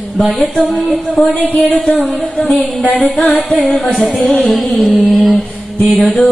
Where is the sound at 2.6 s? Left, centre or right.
Left.